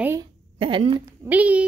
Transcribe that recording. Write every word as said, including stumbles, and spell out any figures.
Then, blee.